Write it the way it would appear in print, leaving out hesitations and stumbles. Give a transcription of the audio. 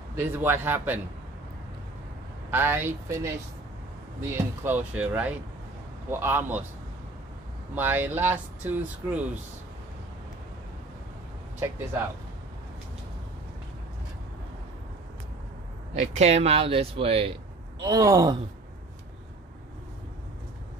This is what happened. I finished the enclosure, right? Well, almost. My last two screws. Check this out. It came out this way. Oh!